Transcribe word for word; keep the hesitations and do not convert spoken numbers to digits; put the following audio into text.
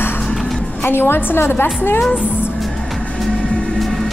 And you want to know the best news?